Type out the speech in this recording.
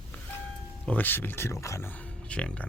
511km 가능, 주행 가능.